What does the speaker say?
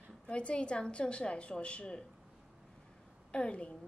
然后这一张正式来说是20。